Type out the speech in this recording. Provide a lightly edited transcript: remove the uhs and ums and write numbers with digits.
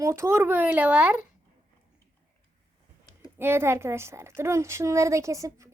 Motor böyle var. Evet arkadaşlar. Durun, şunları da kesip.